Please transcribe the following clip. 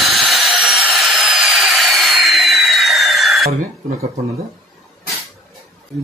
பாருங்க, இப்போ நான் கட் பண்ணதை.